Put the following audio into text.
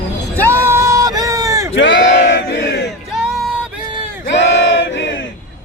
Jai Bhim! Jai Bhim! Jai Bhim! Jai Bhim!